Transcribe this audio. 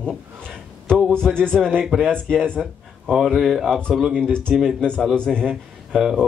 हूँ। तो उस वजह से मैंने एक प्रयास किया है सर। और आप सब लोग इंडस्ट्री में इतने सालों से हैं।